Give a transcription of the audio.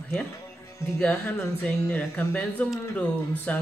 Ya, diga hanon zeng nira, kamben zum do msa.